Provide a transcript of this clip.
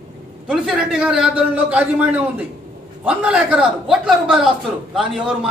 తులసిరెడ్డి గారి ఆధ్వర్యంలో కాజీమాన్యం ఉంది, వందల ఎకరాలు, కోట్ల రూపాయల ఆస్తులు. కానీ ఎవరు